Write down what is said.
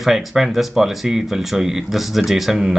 If I expand this policy, it will show you this is the JSON